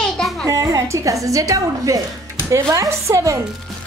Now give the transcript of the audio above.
হ্যাঁ হ্যাঁ ঠিক আছে, যেটা উঠবে। এবার 7।